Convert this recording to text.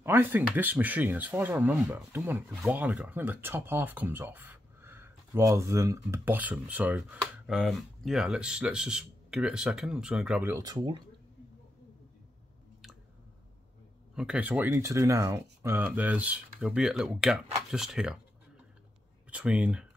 I think this machine, as far as I remember, I've done one a while ago, I think the top half comes off rather than the bottom. So yeah, let's just give it a second. I'm just going to grab a little tool. Okay, so what you need to do now, there'll be a little gap just here between.